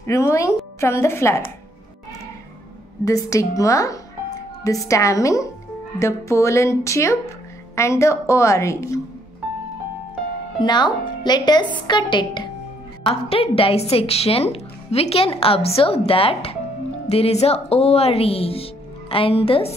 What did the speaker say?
Removing from the flower. The stigma, the stamen, the pollen tube and the ovary. Now let us cut it. After dissection, we can observe that there is a ovary and the